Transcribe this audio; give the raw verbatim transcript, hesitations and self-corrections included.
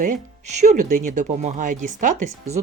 Те, що людині допомагає дістатись з.